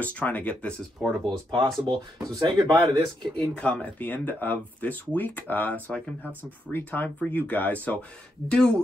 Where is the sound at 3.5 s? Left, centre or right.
Left.